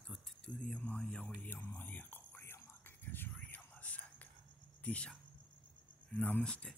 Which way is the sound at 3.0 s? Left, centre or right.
Left.